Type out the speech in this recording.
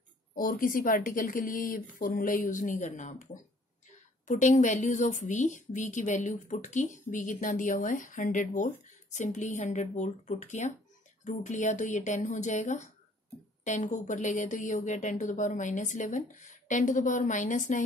और किसी पार्टिकल के लिए ये फॉर्मूला यूज नहीं करना आपको। Putting values of V, V की वैल्यू पुट की, V कितना दिया हुआ है 100 volt, simply 100 volt put किया, रूट लिया तो ये 10 हो जाएगा, 10 को ऊपर ले गए तो ये हो गया 10 to the power -11, 10 to the power -9।